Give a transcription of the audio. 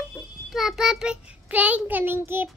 पापा पे प्रैंक करेंगे।